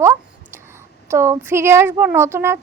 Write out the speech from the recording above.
তো ফিরে আসবো নতুন।